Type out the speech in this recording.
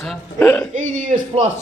80 years plus.